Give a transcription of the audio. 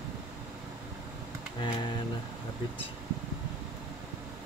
And a bit.